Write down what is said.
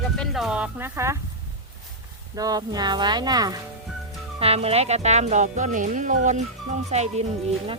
ก็เป็นดอกนะคะ ดอกหญ้าไว้น่ะ ถ้าเมื่อไรก็ตามดอกตัวนี้มันโลนลงใส่ดินอีกนะ